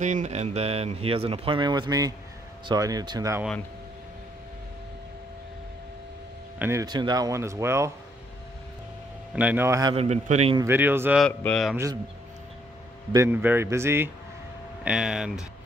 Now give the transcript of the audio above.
And then he has an appointment with me, so I need to tune that one. I need to tune that one as well. And I know I haven't been putting videos up, but I'm just been very busy. And